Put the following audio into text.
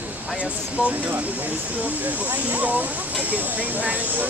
I have spoken with Mr. Caputo, the campaign manager.